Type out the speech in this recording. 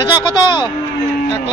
চাচা কত? 1।